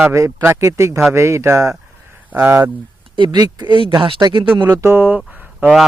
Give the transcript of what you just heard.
প্রাকৃতিকভাবে এটা এই ঘাসটা কিন্তু মূলত।